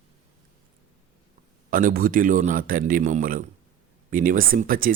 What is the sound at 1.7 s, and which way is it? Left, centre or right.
Speech, right.